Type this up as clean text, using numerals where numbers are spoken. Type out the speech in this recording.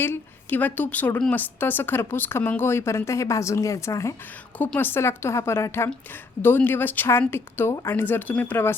किंवा तूप सोडून मस्त असं खरपूस खमंग होईपर्यंत हे भाजून घ्यायचं आहे. खूप मस्त लागतो हा पराठा, 2 दिवस छान टिकतो आणि जर तुम्ही प्रवास